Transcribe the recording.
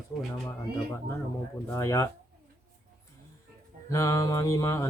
โสนะมะอันตปะนะนะโมพุทธายะ นามามิมา